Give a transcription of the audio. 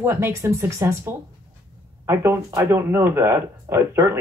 What makes them successful? I don't know that. It certainly.